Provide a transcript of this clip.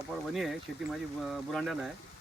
Proper Wani आहे, शेती माझी बुरांड्याला आहे.